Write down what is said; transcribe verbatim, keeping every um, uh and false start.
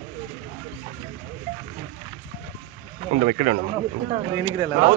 ఉండమ్మా, ఇక్కడే ఉండమ్మా.